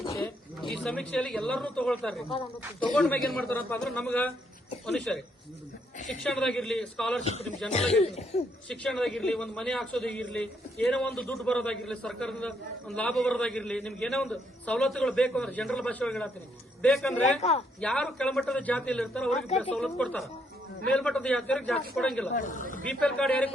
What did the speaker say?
ಈ ಸಮೀಕ್ಷೆಯಲ್ಲಿ ಎಲ್ಲರನ್ನೂ ತಗೊಳ್ತಾರೆ. ತಗೊಂಡ ಮ್ಯಾಗ ಏನ್ ಮಾಡ್ತಾರಪ್ಪ ಅಂದ್ರೆ, ನಮಗ ಮನುಷ್ಯರಿಗೆ ಶಿಕ್ಷಣದಾಗಿರ್ಲಿ, ಸ್ಕಾಲರ್ಶಿಪ್ ನಿಮ್ ಜನರಲ್ ಶಿಕ್ಷಣದಾಗಿರ್ಲಿ, ಒಂದ್ ಮನೆ ಹಾಕ್ಸೋದಾಗಿರ್ಲಿ, ಏನೋ ಒಂದು ದುಡ್ಡು ಬರೋದಾಗಿರ್ಲಿ, ಸರ್ಕಾರದಿಂದ ಒಂದು ಲಾಭ ಬರೋದಾಗಿರ್ಲಿ, ನಿಮ್ಗೆ ಏನೋ ಒಂದು ಸವಲತ್ತುಗಳು ಬೇಕು ಅಂದ್ರೆ, ಜನರಲ್ ಭಾಷೆ ಒಳಗೆ ಹೇಳತ್ತೀನಿ, ಬೇಕಂದ್ರೆ ಯಾರು ಕೆಳಮಟ್ಟದ ಜಾತಿಯಲ್ಲಿ ಇರ್ತಾರೋ ಅವ್ರಿಗೆ ಸವಲತ್ತು ಕೊಡ್ತಾರ. ಮೇಲ್ಮಟ್ಟದ ಜಾತಿಯವ್ರಿಗೆ ಜಾಸ್ತಿ ಕೊಡಂಗಿಲ್ಲ. BPL card ಯಾರಿಗೆ?